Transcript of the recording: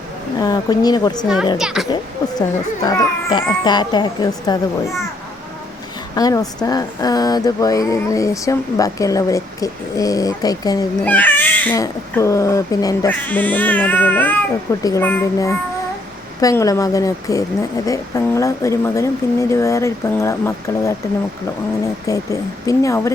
കുഞ്ഞിനെ കുറച്ച് നേരം എടുത്തിട്ട് ഉസ്താദ് ടാറ്റാക്കി ഉസ്താദ് പോയി. അങ്ങനെ ഉസ്താദ് പോയതിന് ശേഷം ബാക്കിയുള്ളവരൊക്കെ കഴിക്കാനിരുന്ന്. പിന്നെ എന്റെ ഹസ്ബൻഡും പിന്നെ അതുപോലെ കുട്ടികളും പിന്നെ പെങ്ങളെ മകനൊക്കെ ഇരുന്ന്. അത് പെങ്ങളെ ഒരു മകനും പിന്നെ ഒരു വേറൊരു പെങ്ങളെ മക്കൾ, ഏട്ടന്റെ മക്കളും അങ്ങനെയൊക്കെ ആയിട്ട്. പിന്നെ അവർ.